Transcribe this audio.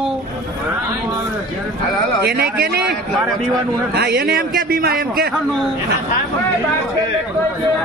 એને કે નહીં? મારે બીવાનું. હા, એને એમ કે બીમા એમ કે.